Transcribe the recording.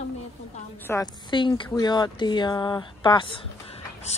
So I think we are at the bus.